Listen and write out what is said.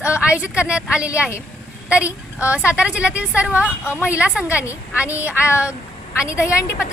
आयोजित करण्यात आलेली आहे. तरी सातारा जिल्ह्यातील सर्व महिला संघांनी आणि दहीहंडी.